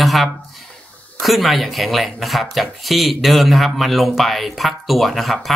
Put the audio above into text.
นะครับ ขึ้นมาอย่างแข็งแรงนะครับ จากที่เดิมนะครับมันลงไปพักตัวนะครับ